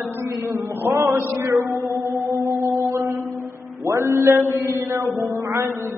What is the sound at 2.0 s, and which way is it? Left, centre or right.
Music, right.